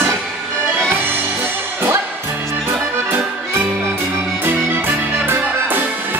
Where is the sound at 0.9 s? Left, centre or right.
Right.